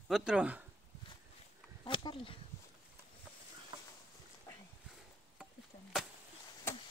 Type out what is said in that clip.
Otro. Ay, Carla.